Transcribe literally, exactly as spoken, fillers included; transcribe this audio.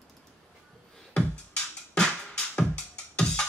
(no speech)